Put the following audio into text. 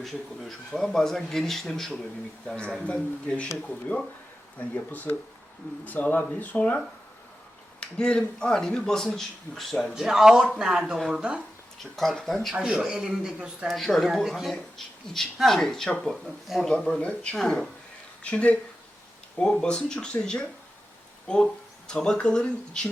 Gevşek oluyor şu falan. Bazen genişlemiş oluyor bir miktar zaten. Gevşek oluyor. Hani yapısı sağlam değil. Sonra diyelim ani bir basınç yükseldi. Şimdi aort nerede orada? İşte kalpten çıkıyor. Ay şu elimde gösterdiğim Şöyle bu yerdeki. hani iç şey çapı. Burada böyle çıkıyor. Şimdi o basınç yükselince o tabakaların içinde